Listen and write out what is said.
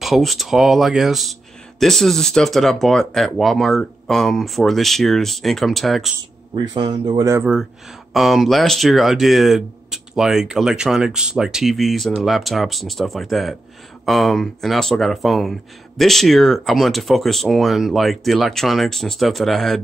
Post haul, I guess. This is the stuff that I bought at Walmart for this year's income tax refund or whatever. Last year I did like electronics, like TVs and then laptops and stuff like that. And I also got a phone. This year I wanted to focus on like the electronics and stuff that I had.